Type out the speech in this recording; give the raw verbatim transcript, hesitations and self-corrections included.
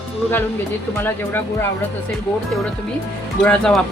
गूळ घालून घेते. तुम्हाला जेवढा गूळ आवडत असेल गोड, तेवढं तुम्ही गुळाचा वापर.